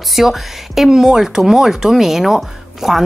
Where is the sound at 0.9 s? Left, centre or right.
Centre.